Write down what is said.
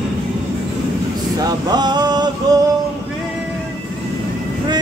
Sa bagong.